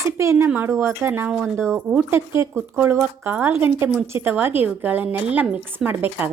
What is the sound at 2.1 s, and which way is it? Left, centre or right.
Speech, right.